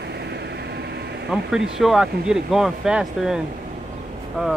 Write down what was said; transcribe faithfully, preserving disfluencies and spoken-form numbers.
I'm pretty sure I can get it going faster and uh,